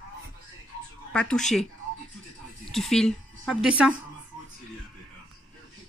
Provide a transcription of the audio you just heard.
Pas toucher. Tu files. Hop, descends.